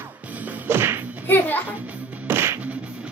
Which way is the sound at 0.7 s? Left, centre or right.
Right.